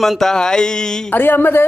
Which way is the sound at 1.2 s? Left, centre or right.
Left.